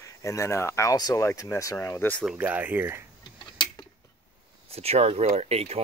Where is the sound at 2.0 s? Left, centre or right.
Left.